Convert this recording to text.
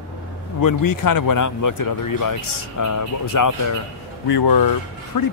When we kind of went out and looked at other e-bikes, what was out there, we were pretty